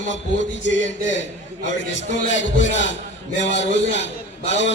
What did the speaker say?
పోటీ చేయంటే ఆవిడకి ఇష్టం లేకపోయినా మేము ఆ రోజున బలవంతంగా.